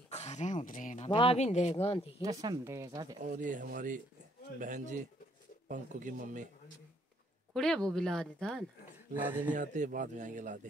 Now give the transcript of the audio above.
खा रहे हैं उधर ना। वहाँ भी देगा। दसन देगा। और ये हमारी बहन जी, पंकू की मम्मी। कुड़े वो भी ला देता। ला देने आते, बाद में आएंगे ला दे।